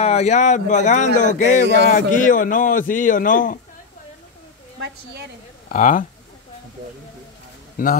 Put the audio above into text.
Ya vagando, ¿qué va aquí o no? Sí o no. Bachilleres. ¿Ah? No.